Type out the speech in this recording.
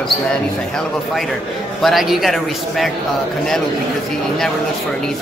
Man. He's a hell of a fighter. But you got to respect Canelo because he never looks for an easy.